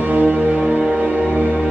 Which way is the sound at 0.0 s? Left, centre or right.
Right.